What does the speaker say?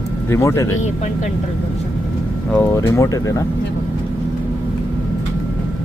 Remote आहे ते. हे पण कंट्रोल करू शकतो. हो, रिमोट येते ना. हे बघ.